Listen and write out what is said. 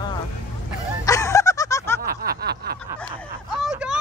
Oh.